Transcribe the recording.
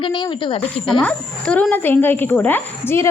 எண்ணெயும் விட்டு வதக்கிட்டு நம்ம துருவின தேங்காய்க்கு கூட ஜீரகம்.